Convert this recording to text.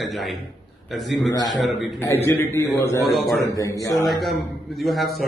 Agile. That's the mixture between agility was an important thing. Yeah. So like you have.